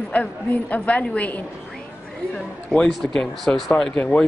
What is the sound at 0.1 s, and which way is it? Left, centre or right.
A woman's voice, centre.